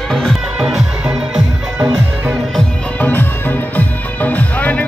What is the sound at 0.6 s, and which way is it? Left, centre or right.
Music, centre.